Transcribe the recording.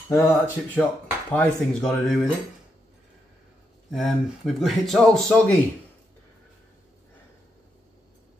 That chip shop pie thing's got to do with it. We've got, it's all soggy.